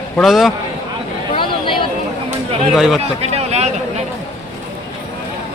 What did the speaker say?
ಕೊಡೋದು? 1.50.